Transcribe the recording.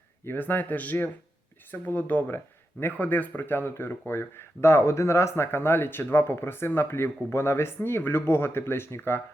І ви знаєте, жив, і все було добре. Не ходив з протягнутою рукою. Да, один раз на каналі чи два попросив на плівку, бо навесні в любого тепличника.